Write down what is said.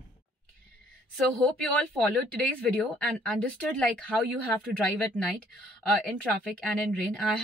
So hope you all followed today's video and understood like how you have to drive at night in traffic and in rain. I